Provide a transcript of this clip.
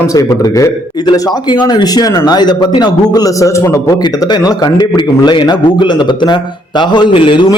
செய்யப்பட்டிருக்கு. இதுல ஷாக்கிங்கான விஷயம் என்னன்னா, இதை பத்தி நான் கூகுள்ல சர்ச் பண்ணப்போ கிட்டத்தட்ட என்னால கண்டே பிடிக்க முடியல. ஏன்னா கூகுள் அந்த பத்தின தகவல்கள் எதுவுமே.